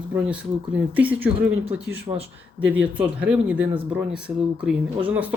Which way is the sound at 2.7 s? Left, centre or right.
Centre.